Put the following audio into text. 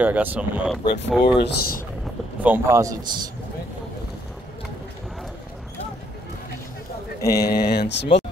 I got some bread fours, Foamposites, and some other.